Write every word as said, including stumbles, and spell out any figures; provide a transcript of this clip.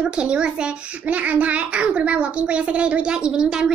খেলিও আছে, মানে আন্ধাৰ, কোনোবা ৱাকিং কৰি আছে। কেলে এইটো এতিয়া ইভিনিং টাইম।